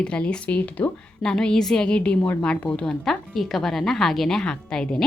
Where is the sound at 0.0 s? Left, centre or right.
Left.